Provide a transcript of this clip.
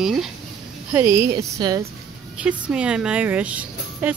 Hoodie. It says, "Kiss me, I'm Irish."